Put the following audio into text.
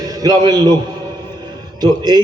গ্রামের লোক। তো এই।